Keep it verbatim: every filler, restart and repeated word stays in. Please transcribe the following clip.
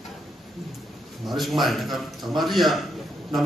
มหาวิทยาลัยเชียงใหม่นะครับ สามารถที่จะนำ